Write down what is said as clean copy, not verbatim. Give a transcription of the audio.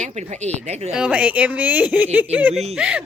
งเป็นพระเอกได้เรื่อง เออ พระเอก MV พระเอก MV